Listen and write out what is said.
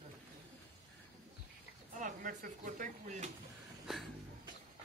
Olha lá como é que você ficou até encolhido.